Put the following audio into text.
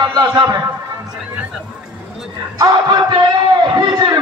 अल्लाह साहब है। अब तेरे हिजर।